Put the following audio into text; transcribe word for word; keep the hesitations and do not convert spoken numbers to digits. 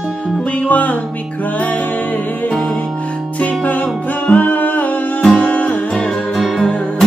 ไม่ว่ามีใคร ที่เพิ่มเพ้อ